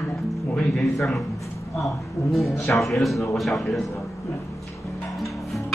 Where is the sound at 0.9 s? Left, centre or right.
Centre.